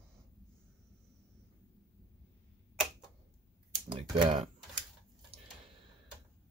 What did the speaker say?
Like that.